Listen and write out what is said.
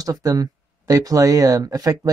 Of them, they play Effect.